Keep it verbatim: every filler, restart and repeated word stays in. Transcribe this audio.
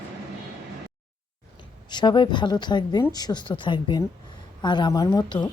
সবাই ভালো থাকবেন, সুস্থ থাকবেন, আর আমার মতো।